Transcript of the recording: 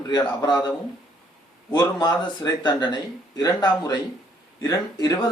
ரியால் அபராதமும் 1 மாத சிறை தண்டனை, இரண்டாம் முறை 20.